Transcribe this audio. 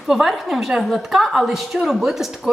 Поверхня вже гладка, але що робити з такою